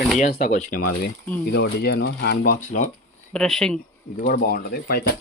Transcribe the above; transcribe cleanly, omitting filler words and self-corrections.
Designs దాకా వచ్చినాయి మాది. ఇది ఒక design hand box లో. బ్రషింగ్. ఇది కూడా బాగుంటది. 530.